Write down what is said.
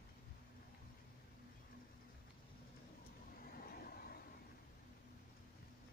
(no speech)